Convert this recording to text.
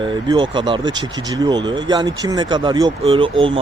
Bir o kadar da çekiciliği oluyor. Yani kim ne kadar yok öyle olmaz.